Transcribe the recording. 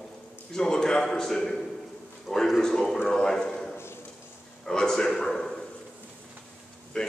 He's going to look after us, isn't he? All you do is open our life to him. Now let's say a prayer. Thank